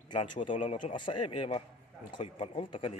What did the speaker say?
Tlan chhuah tawh lo chuan a sa em em a, inkhawih palh awl tak a ni.